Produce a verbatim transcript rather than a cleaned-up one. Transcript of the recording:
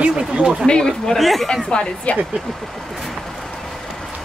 You with water. Me with water and spiders, yeah.